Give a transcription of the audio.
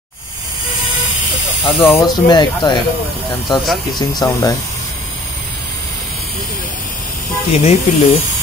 हा जो आवाज तुम्ही ऐकताय तो त्यांचाच हिसिंग साऊंड आहे. तीनही पिल्ले.